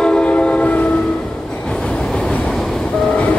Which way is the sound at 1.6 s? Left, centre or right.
Centre.